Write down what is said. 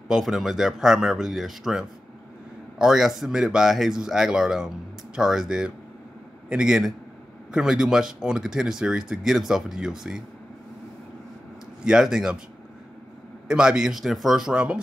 Both of them as they're primarily their strength. Already got submitted by Jesus Aguilar, Chairez did. And again, couldn't really do much on the Contender Series to get himself into UFC. Yeah, I think it might be interesting first round, but I'm